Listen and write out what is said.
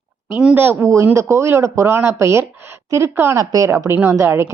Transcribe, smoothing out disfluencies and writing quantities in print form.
இந்த கோவிலோட புராண பெயர் திருக்கானப்பேர் அப்படின்னு வந்து அழைக்க.